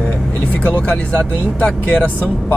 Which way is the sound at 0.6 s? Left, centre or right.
Left.